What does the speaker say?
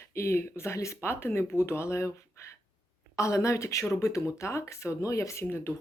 І взагалі спати не буду, але навіть якщо робитиму так, все одно я всім не.